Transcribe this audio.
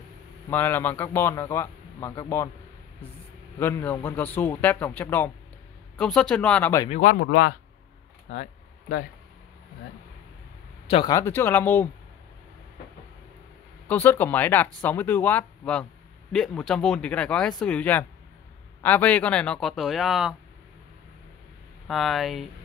Màng này là màng carbon đó các bạn, màng carbon, gân dòng gân cao su, tép dòng chép đom. Công suất trên loa là 70W một loa. Đấy, đây. Đấy. Trở kháng từ trước là 5 ohm. Công suất của máy đạt 64W. Vâng, điện 100V thì cái này có hết sức lưu cho em. AV con này nó có tới 2.